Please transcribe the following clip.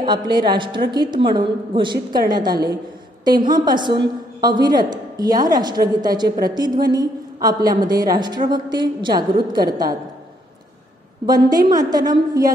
आपले राष्ट्रगीत म्हणून घोषित करण्यात आले, तेव्हापासून अविरत या राष्ट्रगीताचे प्रतिध्वनी आपल्यामध्ये राष्ट्रभक्ती जागृत करतात. वंदे मातरम या.